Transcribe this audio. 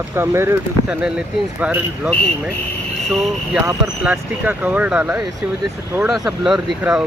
आपका मेरे YouTube channel Nitin viral vlogging में। यहाँ पर प्लास्टिक का कवर डाला है, इसी वजह से थोड़ा सा ब्लर दिख रहा।